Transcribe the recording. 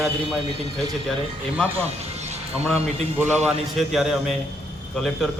હાજરીમાં એ મિટિંગ થઈ છે. ત્યારે એમાં પણ હમણાં મિટિંગ બોલાવવાની છે, ત્યારે અમે કલેક્ટર.